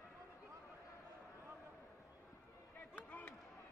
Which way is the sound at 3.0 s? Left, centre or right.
Left.